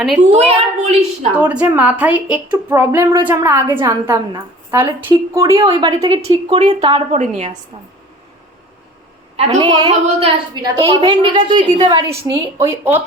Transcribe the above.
মানে তুই আর বলিস না। তোর যে মাথায় একটু প্রবলেম রয়েছে আমরা আগে জানতাম না, তাহলে ঠিক করিয়ে ওই বাড়ি থেকে ঠিক করিয়ে তারপরে নিয়ে আসতাম। মানে এত কথা বলতে আসবি না। এই ভেন্ডিটা তুই দিতে পারিসনি, ওই অত।